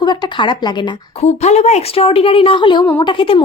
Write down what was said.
খুব একটা খারাপ লাগে না। খুব ভালো বা এক্সট্রা অর্ডিনারি না হলেও মোমোটা খেতে।